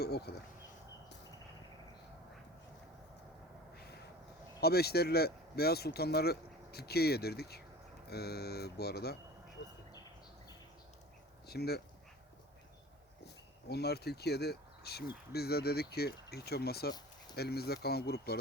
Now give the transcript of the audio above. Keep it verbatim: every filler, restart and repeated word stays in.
O kadar. Habeşlerle Beyaz Sultanları tilkiye yedirdik ee, bu arada. Şimdi onlar tilki yedi. Şimdi biz de dedik ki hiç olmasa elimizde kalan grupları